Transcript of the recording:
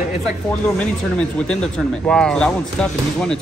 It's like 4 little mini tournaments within the tournament. Wow. So that one's tough, and he's won it.